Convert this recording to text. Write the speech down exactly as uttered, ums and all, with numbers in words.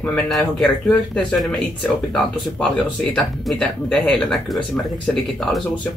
Kun me mennään johonkin eri työyhteisöön, niin me itse opitaan tosi paljon siitä, miten, miten heillä näkyy esimerkiksi se digitaalisuus.